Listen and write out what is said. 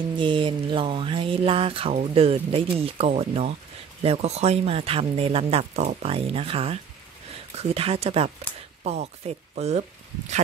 เย็นๆรอให้รากเขาเดินได้ดีก่อนเนาะแล้วก็ค่อยมาทำในลำดับต่อไปนะคะ คือถ้าจะแบบปอกเสร็จปุ๊บขัด